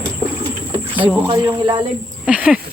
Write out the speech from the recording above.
May bukal yung ilalim.